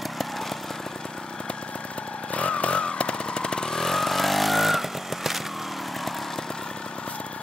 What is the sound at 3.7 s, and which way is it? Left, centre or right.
Vehicle, centre.